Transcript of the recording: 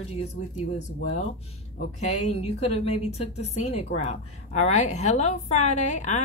Is with you as well. Okay, and you could have maybe took the scenic route. All right, hello Friday.